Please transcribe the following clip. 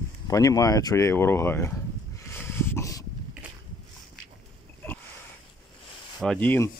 Понимает, что я его ругаю. Один.